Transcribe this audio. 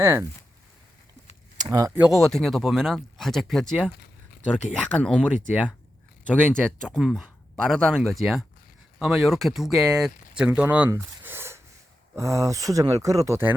요거 같은 경우도 보면은 활짝 폈지요. 저렇게 약간 오물있지요. 저게 이제 조금 빠르다는 거지요. 아마 요렇게 두 개 정도는 수정을 걸어도 되는.